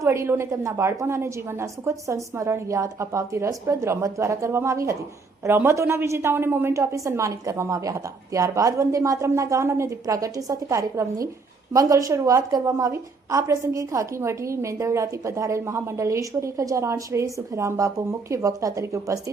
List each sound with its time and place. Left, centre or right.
0.0 s a woman's voice: right